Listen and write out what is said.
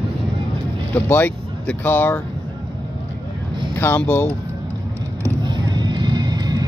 The bike, the car combo.